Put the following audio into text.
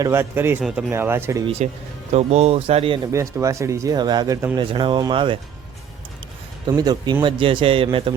વાત કરીશ હું તમને આ વાછડી વિશે, તો બહુ સારી અને બેસ્ટ વાછડી છે. હવે આગળ તમને જણાવવામાં આવે તો મિત્રો, કિંમત જે છે એ મેં તમને.